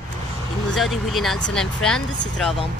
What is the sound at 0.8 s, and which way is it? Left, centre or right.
Speech, centre.